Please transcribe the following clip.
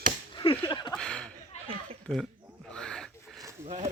তো।